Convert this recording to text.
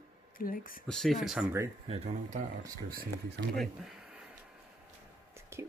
Legs. We'll see if it's hungry. Yeah, do you want to hold that? I'll just go see if he's hungry. Okay. It's a cute.